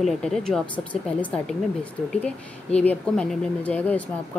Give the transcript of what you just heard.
Letter है जो आप सबसे पहले स्टार्टिंग में भेजते हो, ठीक है। ये भी आपको मैनुअल में मिल जाएगा। इसमें आपका।